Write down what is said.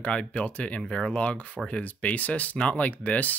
Guy built it in Verilog for his bassist, not like this.